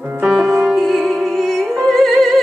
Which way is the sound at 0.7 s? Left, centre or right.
Centre.